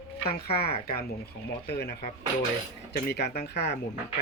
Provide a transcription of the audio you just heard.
ตั้งค่าการหมุนของมอเตอร์นะครับ โดยจะมีการตั้งค่าหมุน